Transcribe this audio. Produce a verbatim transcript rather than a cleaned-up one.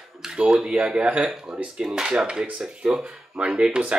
दो दिया गया है। और इसके नीचे आप देख सकते हो मंडे टू।